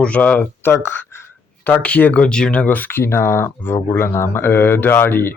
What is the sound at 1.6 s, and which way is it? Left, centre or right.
Speech, left.